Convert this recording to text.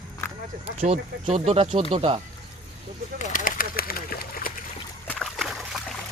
14টা, 14টা।